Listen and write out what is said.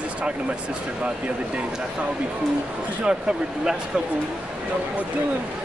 Just talking to my sister about the other day that I thought would be cool because, you know, I covered the last couple, you know, well, Dylan.